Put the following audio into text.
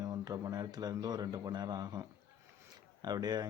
1.5 மணி நேரத்துலேருந்து ஒரு 2 மணி நேரம் ஆகும். அப்படியே.